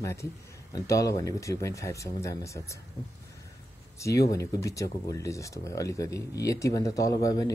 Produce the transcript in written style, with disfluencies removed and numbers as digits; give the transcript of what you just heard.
माथि, अनि तल भनेको 3.5 सम्म जान सक्छ। यो भनेको बिचको भोल्टेज जस्तो भयो। अलिकति यतिभन्दा तल गयो भने।